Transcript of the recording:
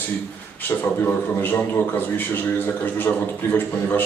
Szefa Biura Ochrony Rządu. Okazuje się, że jest jakaś duża wątpliwość, ponieważ